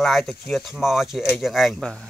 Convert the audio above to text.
លាយទៅជាថ្មជាអីចឹងឯង។